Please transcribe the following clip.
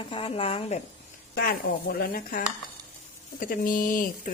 นะคะล้างแบบก้านออกหมดแล้วนะคะ ก็จะมี